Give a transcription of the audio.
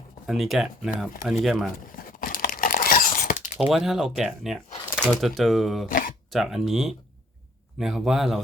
อันนี้แกะนะครับ อันนี้แกะมา เพราะว่าถ้าเราแกะเนี่ย เราจะเจอ จากอันนี้ นะครับว่าเรา